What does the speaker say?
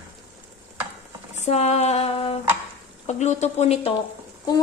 Sa pagluto po nito, kung